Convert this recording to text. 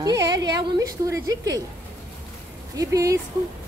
Que ele é uma mistura de quê? Hibisco,